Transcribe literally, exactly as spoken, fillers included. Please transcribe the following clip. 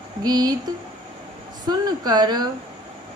गीत सुनकर।